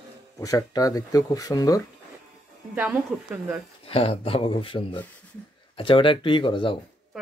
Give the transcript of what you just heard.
পোশাকটা দেখতেও খুব সুন্দর, দামও খুব সুন্দর। হ্যাঁ, দামও খুব সুন্দর। আচ্ছা, ওটা একটু ই করো, যাও।